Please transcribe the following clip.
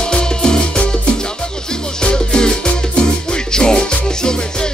Chamaco 57. Huicho, su pequeño.